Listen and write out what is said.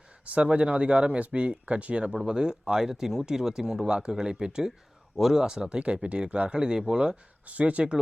சர்வஜன அதிகாரம் SP கட்சி எனப்படுவது 1123 வாக்குகளை பெற்று ஒரு ஆசனத்தை கைப்பற்றியிருக்கிறார்கள். இதேபோல சுயேட்சை குழு